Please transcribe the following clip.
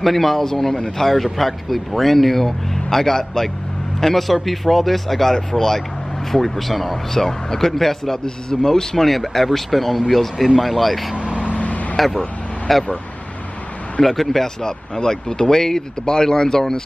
Many miles on them, and the tires are practically brand new. I got like MSRP for all this, I got it for like 40% off. So I couldn't pass it up. This is the most money I've ever spent on wheels in my life. Ever, ever. But I couldn't pass it up. I like with the way that the body lines are on this